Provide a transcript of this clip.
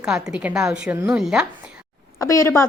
കാത്തിരിക്കേണ്ട ആവശ്യമൊന്നുമില്ല. അപ്പോൾ ഈ ഒരു